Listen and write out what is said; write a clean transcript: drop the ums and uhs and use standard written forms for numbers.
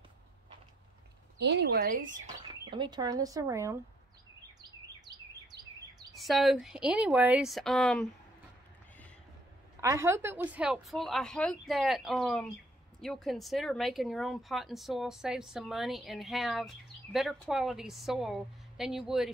Anyways, let me turn this around. So anyways, I hope it was helpful. I hope that you'll consider making your own potting soil, save some money, and have better quality soil than you would.